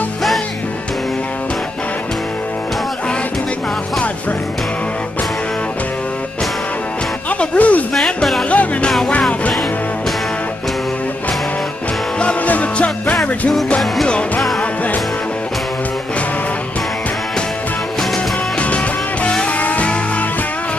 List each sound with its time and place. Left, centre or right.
7.2 s music: left
7.9 s music: centre
8.5 s music: left
12.4 s music: left
19.4 s music: left